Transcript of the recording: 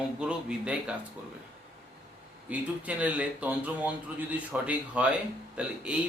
সমগ্র বিদ্যায় কাজ করবে। ইউটিউব চ্যানেলে তন্ত্রমন্ত্র যদি সঠিক হয় তাহলে এই